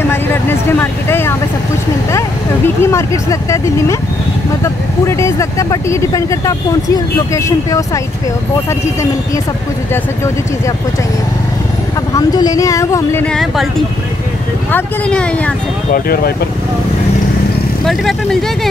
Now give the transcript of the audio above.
हमारी Wednesday market है, यहाँ पे सब कुछ मिलता है। वीकली मार्केट्स लगता है दिल्ली में, मतलब पूरे डेज लगता है, बट ये डिपेंड करता है आप कौन सी लोकेशन पे हो, साइट पे हो। बहुत सारी चीज़ें मिलती हैं, सब कुछ जैसे जो जो चीज़ें आपको चाहिए। अब हम जो लेने आए हैं वो हम लेने आए हैं बाल्टी। आप क्या लेने आए हैं यहाँ से? बाल्टी और वाइपर। बाल्टी वाइपर मिल जाएगा?